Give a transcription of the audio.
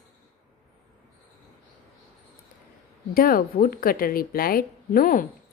The woodcutter replied, "No.